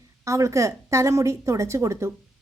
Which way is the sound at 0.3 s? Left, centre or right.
Right.